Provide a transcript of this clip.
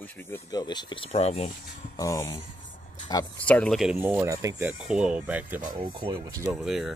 We should be good to go. They should fix the problem. I'm starting to look at it more, and I think that coil back there, my old coil, which is over there,